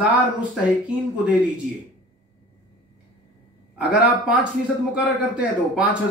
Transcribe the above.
मुस्तहिकीन को दे दीजिए। अगर आप 5% मुकर्रर करते हैं तो 5,000।